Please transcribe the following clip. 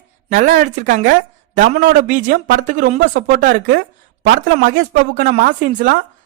நல்லா நடிச்சிருக்காங்க. தமனோட பிஜிஎம் படத்துக்கு ரொம்ப சப்போர்ட்டா இருக்கு. படத்துல மகேஷ் பாபுக்கான மாஸ் சீன்ஸ்லாம்.